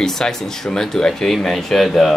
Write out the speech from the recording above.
Precise instrument to actually measure the